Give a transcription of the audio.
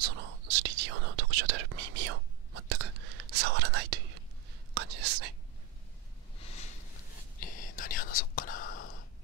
その 3DO の特徴である耳を全く触らないという感じですね。何話そうかな。